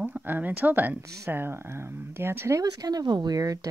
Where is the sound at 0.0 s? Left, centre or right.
Right.